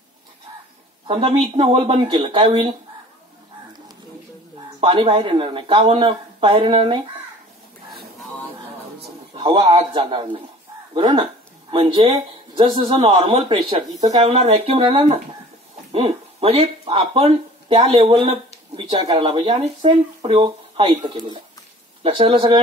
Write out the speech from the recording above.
समजा मी इथनं होल बंद केलं, काय होईल? पाणी बाहेर येणार नाही. का होणार बाहेर येणार नाही? हवा आत जाणार नाही, बरोबर ना? म्हणजे जसं जसं नॉर्मल प्रेशर, इथं काय होणार? व्हॅक्युम राहणार ना. म्हणजे आपण त्या लेवलनं विचार करायला पाहिजे आणि सेम प्रयोग हा इथं केलेला आहे. लक्षात आलं सगळ्यांना?